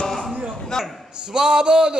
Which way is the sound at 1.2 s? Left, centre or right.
Right.